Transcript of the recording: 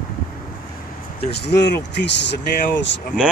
There's little pieces of nails.